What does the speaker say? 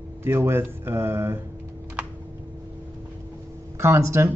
Deal with constant.